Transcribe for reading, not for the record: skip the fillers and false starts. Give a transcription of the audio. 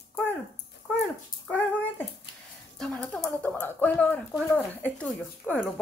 Cógelo, cógelo, coge el juguete. Tómalo, tómalo, tómalo. Cógelo ahora, cógelo ahora. Es tuyo. Cógelo.